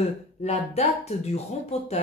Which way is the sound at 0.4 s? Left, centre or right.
Left.